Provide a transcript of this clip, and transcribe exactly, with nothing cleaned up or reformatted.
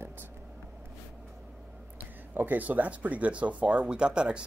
Okay, so that's pretty good so far. We got that